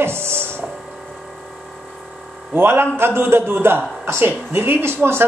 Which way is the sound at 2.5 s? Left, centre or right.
Right.